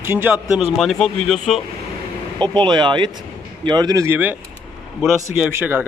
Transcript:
İkinci attığımız manifold videosu o Polo'ya ait. Gördüğünüz gibi burası gevşek arkadaşlar.